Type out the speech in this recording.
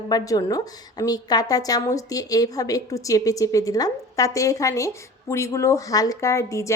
রাখবার জন্য আমি কাঁটা চামচ দিয়ে এইভাবে একটু চেপে চেপে দিলাম, তাতে এখানে পুরিগুলো হালকা ডিজাইন।